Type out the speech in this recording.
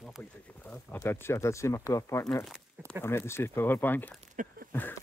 I thought you said your power. I did say my power pack, mate. I meant to say power bank.